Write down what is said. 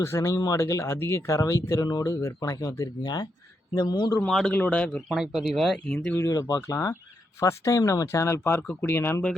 சினை மாடுகள் அதிக கறவை திறனோடு விற்பனைக்கு வந்திருக்குங்க. இந்த மூன்று மாடுகளோட விற்பனை பதிவை இந்த வீடியோவில் பார்க்கலாம். ஃபஸ்ட் டைம் நம்ம சேனல் பார்க்கக்கூடிய நண்பர்கள்.